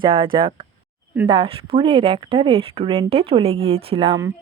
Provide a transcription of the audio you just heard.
যাওয়া যাক। দাসপুরের একটা রেস্টুরেন্টে চলে গিয়েছিলাম।